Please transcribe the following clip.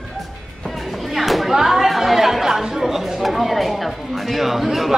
아니야.